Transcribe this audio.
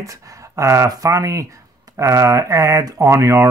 A funny ad on your